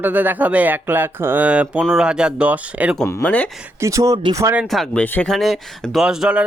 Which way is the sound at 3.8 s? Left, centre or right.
Right.